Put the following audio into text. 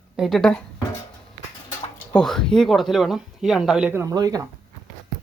ലൈറ്റിട്ടെ. ഓ, ഈ കുടത്തിൽ വെള്ളം ഈ അണ്ടാവിലേക്ക് നമ്മൾ ഒഴിക്കണം.